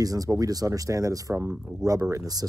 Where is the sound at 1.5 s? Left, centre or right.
Centre.